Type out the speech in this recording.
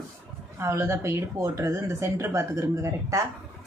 அவ்வளோதான். இப்போ இடுப்பு ஓட்டுறது இந்த சென்டர் பார்த்துக்கிறோங்க கரெக்டாக.